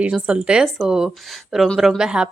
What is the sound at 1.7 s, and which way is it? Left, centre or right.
Speech, centre.